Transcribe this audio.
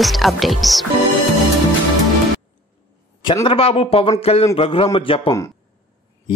Updates. Chandrababu Pawan Kalyan Raghurama జపం.